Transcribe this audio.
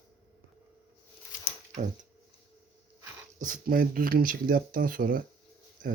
Evet. Isıtmayı düzgün bir şekilde yaptıktan sonra.